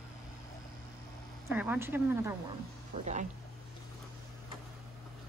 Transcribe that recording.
All right, why don't you give him another worm, poor guy.